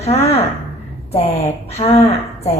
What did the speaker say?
ผ้า แจกผ้า แจ